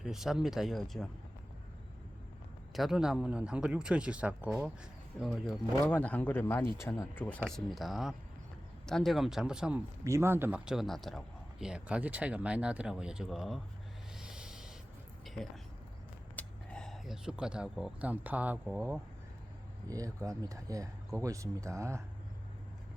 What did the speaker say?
쌉니다. 저 자두나무는 한 그루 6,000원씩 샀고, 무화과는 한 그루에 12,000원 주고 샀습니다. 딴 데 가면 잘못 사면 2만원도 막 적어놨더라고. 예, 가격 차이가 많이 나더라고요, 저거. 예, 쑥갓하고, 그 다음 파하고, 예, 그거 합니다. 예, 그거 있습니다.